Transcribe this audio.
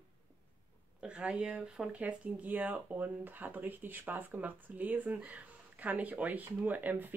Reihe von Kerstin Gier und hat richtig Spaß gemacht zu lesen. Kann ich euch nur empfehlen.